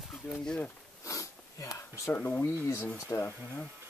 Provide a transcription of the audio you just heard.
You're doing good. Yeah. I'm starting to wheeze and stuff, you know?